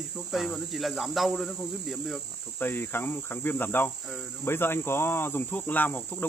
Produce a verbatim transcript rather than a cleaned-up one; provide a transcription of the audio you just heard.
Thuốc tây à. Mà nó chỉ là giảm đau thôi, nó không dứt điểm được. Thuốc tây kháng kháng viêm giảm đau. Ừ, bây giờ anh có dùng thuốc lam hoặc thuốc đông?